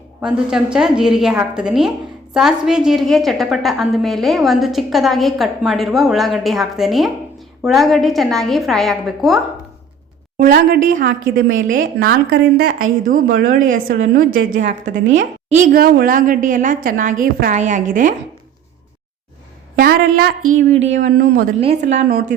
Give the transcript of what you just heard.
ಒಂದು ಚಮಚ ಜೀರಿಗೆ ಹಾಕ್ತಿದ್ದೀನಿ. ಸಾಸಿವೆ ಜೀರಿಗೆ ಚಟಪಟ ಅಂದಮೇಲೆ ಒಂದು ಚಿಕ್ಕದಾಗಿ ಕಟ್ ಮಾಡಿರುವ ಉಳ್ಳಾಗಡ್ಡಿ ಹಾಕ್ತೀನಿ. ಉಳ್ಳಾಗಡ್ಡಿ ಚೆನ್ನಾಗಿ ಫ್ರೈ ಆಗಬೇಕು. ಉಳ್ಳಾಗಡ್ಡಿ ಹಾಕಿದ ಮೇಲೆ 4ರಿಂದ 5 ಬೆಳ್ಳುಳ್ಳಿ ಹೆಸಳನ್ನು ಜಜ್ಜಿ ಹಾಕ್ತಿದ್ದೀನಿ. ಈಗ ಉಳ್ಳಾಗಡ್ಡಿ ಎಲ್ಲ ಚೆನ್ನಾಗಿ ಫ್ರೈ ಆಗಿದೆ. ಯಾರೆಲ್ಲ ಈ ವಿಡಿಯೋವನ್ನು ಮೊದಲನೇ ಸಲ ನೋಡ್ತಿದ್ದೀರಾ.